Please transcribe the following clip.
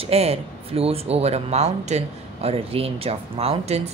Air flows over a mountain or a range of mountains.